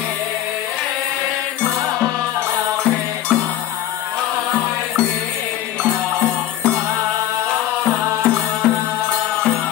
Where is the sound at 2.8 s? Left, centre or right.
Centre.